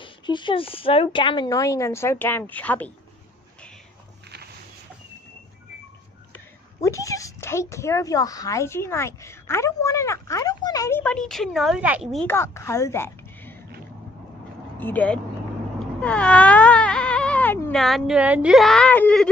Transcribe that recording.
She's just so damn annoying and so damn chubby. Would you just take care of your hygiene? Like, I don't want anybody to know that we got COVID. You did? Ah, nah, nah, nah.